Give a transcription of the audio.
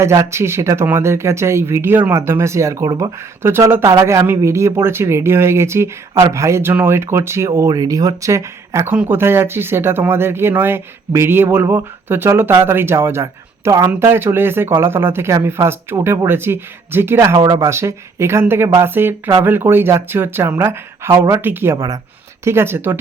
যাচ্ছি সেটা তোমাদের কাছে এই ভিডিওর মাধ্যমে শেয়ার করব। তো চলো, তার আগে আমি বেরিয়ে পড়েছি, রেডি হয়ে গেছি, আর ভাইয়ের জন্য ওয়েট করছি, ও রেডি হচ্ছে। এখন কোথায় যাচ্ছি সেটা তোমাদেরকে নয় বেরিয়ে বলবো। তো চলো তাড়াতাড়ি যাওয়া যাক। তো আমতায় চলে এসে কলাতলা থেকে আমি ফার্স্ট উঠে পড়েছি ঝিকিরা হাওড়া বাসে। এখান থেকে বাসে ট্রাভেল করেই যাচ্ছি হচ্ছে আমরা হাওড়া টিকিয়াপাড়া, ঠিক আছে। তো।